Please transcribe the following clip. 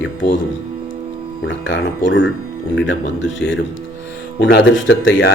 எப்போதும் உனக்கான பொருள் உன்னிடம் வந்து சேரும். உன் அதிர்ஷ்டத்தை.